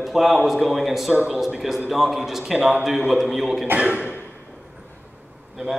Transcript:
The plow was going in circles because the donkey just cannot do what the mule can do. No matter.